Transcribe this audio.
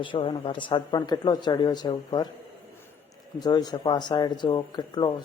અને વરસાદ પણ કેટલો ચડ્યો છે ઉપર, જોઈ શકો. આ સાઈડ જો કેટલો.